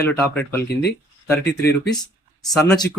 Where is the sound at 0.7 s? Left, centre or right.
Left.